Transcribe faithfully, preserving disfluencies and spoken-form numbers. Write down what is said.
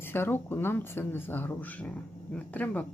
Року нам це не загрожує. Не треба.